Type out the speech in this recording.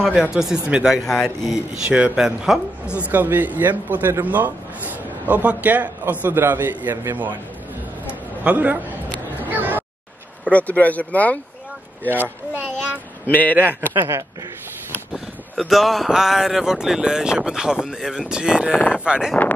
Har vi hatt vår siste middag her i København, og så skal vi hjem på hotellrom nå og pakke, og så drar vi hjem i morgen. Ha det bra. Har du hatt det bra i København? Ja. Ja. Mere. Mere. Da er vårt lille København-eventyr ferdig.